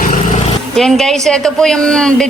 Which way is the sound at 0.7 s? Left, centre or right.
Centre.